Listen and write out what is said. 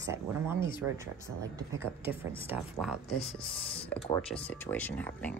Said when I'm on these road trips, I like to pick up different stuff. Wow, this is a gorgeous situation happening.